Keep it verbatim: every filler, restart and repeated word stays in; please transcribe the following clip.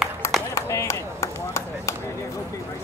Way to paint it.